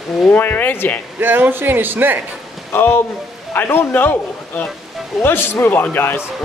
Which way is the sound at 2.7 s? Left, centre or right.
Left.